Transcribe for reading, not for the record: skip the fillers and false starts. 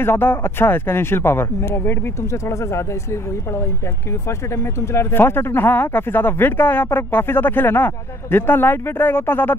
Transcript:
ज़्यादा अच्छा है इसका इनिशियल पावर। मेरा वेट भी तुमसे थोड़ा सा ज़्यादा है, इसलिए वही पड़ा हुआ इम्पैक्ट, क्योंकि फर्स्ट अटेम्प्ट में तुम चला रहे थे। फर्स्ट अटेम्प्ट हाँ काफ़ी ज़्यादा वेट का यहाँ पर काफ़ी ज़्यादा खेल है ना, जितना लाइट वेट रहेगा उतना ज़्यादा।